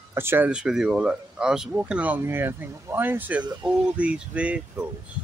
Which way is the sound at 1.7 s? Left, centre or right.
Centre.